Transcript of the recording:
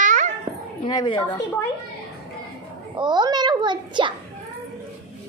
इन्हें भी दे दो। ओ मेरा बच्चा।